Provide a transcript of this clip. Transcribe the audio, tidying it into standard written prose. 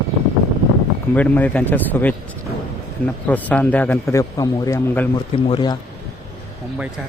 कमेंटमध्ये त्यांच्या शुभेच्छा, त्यांना प्रोत्साहन द्या. गणपती बाप्पा मोरया, मंगलमूर्ती मोरया. मुंबईच्या.